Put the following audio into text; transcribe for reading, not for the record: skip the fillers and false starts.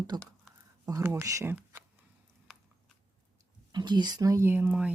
Гроші. Дійсно є, має.